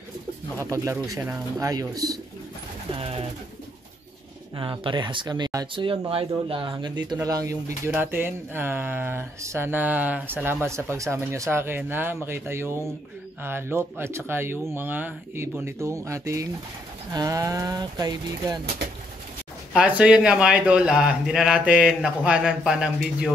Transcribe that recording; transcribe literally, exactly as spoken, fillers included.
Makapaglaro siya ng ayos. At uh, parehas kami. At so yun mga idol, uh, hanggang dito na lang yung video natin. Uh, sana salamat sa pagsama niyo sa akin na makita yung uh, loft at saka yung mga ibon nitong ating uh, kaibigan. At so yun nga mga idol, uh, hindi na natin nakuhanan pa ng video.